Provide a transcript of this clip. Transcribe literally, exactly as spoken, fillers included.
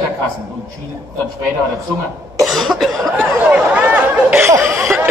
Kassen und schielt dann später hat er gesungen.